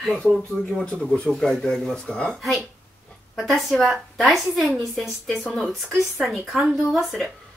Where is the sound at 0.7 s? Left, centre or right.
Centre.